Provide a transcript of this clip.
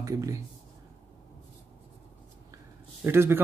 It has become